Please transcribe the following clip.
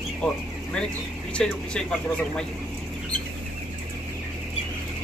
और मैंने पीछे जो पीछे एक बार थोड़ा सा घुमाइए।